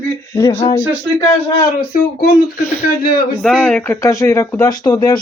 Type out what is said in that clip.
Лягай. Шашлика жару, все, комнатка така для гостей. Да, як каже Іра, куди ж то одежу?